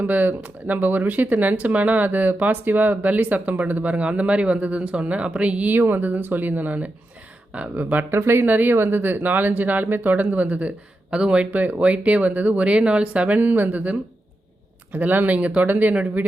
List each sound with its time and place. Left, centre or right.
0.0 s speech: right
8.1 s speech: right
8.4 s speech: right
11.5 s speech: right
14.9 s speech: right